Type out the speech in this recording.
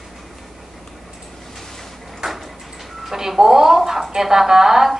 그리고 밖에다가.